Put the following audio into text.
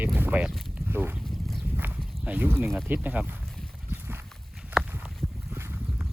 F8 ดู อายุ1 อาทิตย์นะครับ